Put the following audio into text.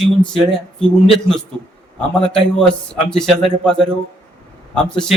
येऊन शेळ्या चोरून नेत नसतो. आम्हाला काही आमचे शेजारी पाजारी आमचं.